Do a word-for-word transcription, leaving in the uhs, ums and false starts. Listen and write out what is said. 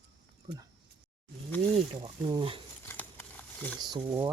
พุ่นน่ะ นี่ดอกหนึงอะ สวย